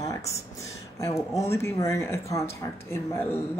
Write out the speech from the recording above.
I will only be wearing a contact in my